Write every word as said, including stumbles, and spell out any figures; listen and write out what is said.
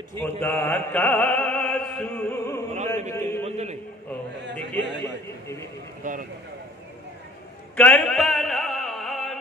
खुदा का सूरज। देखिए, करबला।